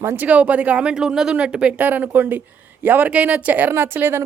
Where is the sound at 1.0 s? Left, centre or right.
Centre.